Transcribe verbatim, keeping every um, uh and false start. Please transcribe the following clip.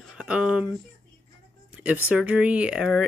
Um, if surgery or